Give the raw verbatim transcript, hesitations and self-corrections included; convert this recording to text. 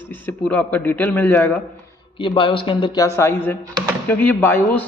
इससे पूरा आपका डिटेल मिल जाएगा कि ये बायोस के अंदर क्या साइज़ है, क्योंकि ये बायोस।